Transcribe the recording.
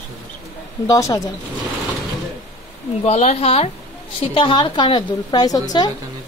10,000। গলার হার, সীতাহার, কানের দুল, প্রাইস হচ্ছে?